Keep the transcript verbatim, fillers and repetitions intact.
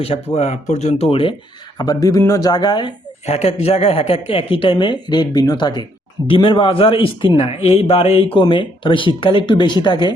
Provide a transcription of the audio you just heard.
পয়সা পর্যন্ত ওড়ে। আবার বিভিন্ন জায়গায় এক এক জায়গায় এক এক একই টাইমে রেট ভিন্ন থাকে। ডিমের বাজার স্থির না, এই বাড়ে এই কমে, তবে শীতকালে একটু বেশি থাকে।